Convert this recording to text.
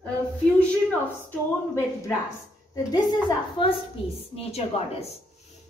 Fusion of stone with brass. So this is our first piece, Nature Goddess.